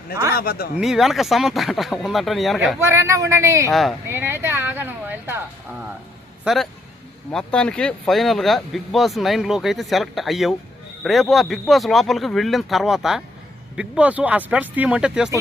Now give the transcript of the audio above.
నీ వెనక సమంత అంట ఉందంట నీ వెనక. ఎవరన్నా ఉండని, నేనైతే ఆగను, వెళ్తా. సరే, మొత్తానికి ఫైనల్గా బిగ్ బాస్ 9లోకి అయితే సెలెక్ట్ అయ్యావు. రేపు ఆ బిగ్ బాస్ లోపలికి వెళ్ళిన తర్వాత బిగ్ బాస్ ఆ స్పెట్స్ తీయమంటే తీస్తావు.